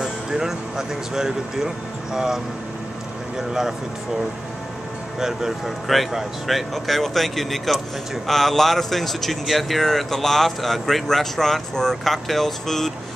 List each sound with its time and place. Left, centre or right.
0.0 s speech: centre
5.9 s speech: centre